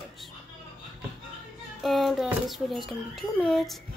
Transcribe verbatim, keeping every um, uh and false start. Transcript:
And uh, this video is gonna be two minutes.